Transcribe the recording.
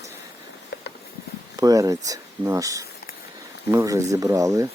Перець наш ми вже зібрали.